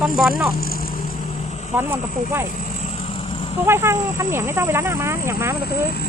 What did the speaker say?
ต้นบอนเนาะ บอนมอนก็ปลูกไว้ ปลูกไว้ข้างคันเหมียงเนี่ยเจ้า เวลาน้ำมาอย่างมามันก็คือ